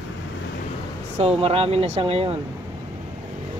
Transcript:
So marami na siya ngayon.